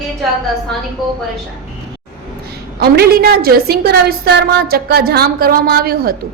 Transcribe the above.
ચાલતા સ્થાનિકો પરેશાન. અમરેલીના જયસિંહપરા વિસ્તારમાં ચક્કાજામ કરવામાં આવ્યું હતું.